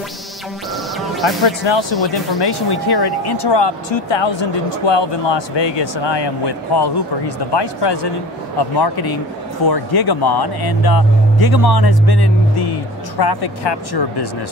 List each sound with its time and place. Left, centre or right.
0.9 s music: centre
1.4 s speech: left